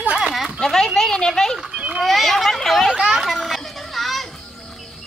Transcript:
Hả? Nè Vi, Vi này nè Vi. Bánh này Vi.